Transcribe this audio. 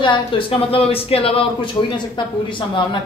जाए, तो इसका मतलब अब इसके अलावा और कुछ हो ही नहीं सकता, पूरी संभावना।